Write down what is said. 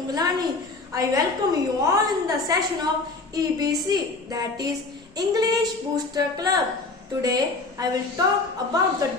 Munglani. I welcome you all in the session of EBC, that is English Booster Club. Today I will talk about the